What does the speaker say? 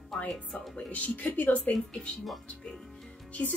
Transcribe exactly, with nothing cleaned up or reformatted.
quiet sort of way. She could be those things if she wanted to be. She's just